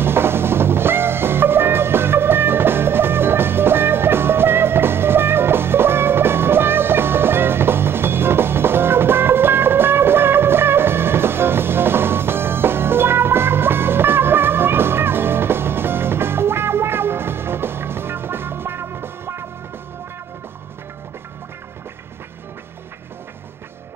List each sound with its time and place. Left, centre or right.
0.0 s music: right